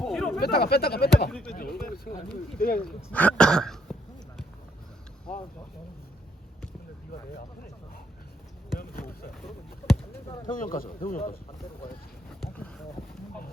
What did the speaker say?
뺐다가 뺐다가 뺐다가. 태훈이 형 가져. 태훈이 형 가져.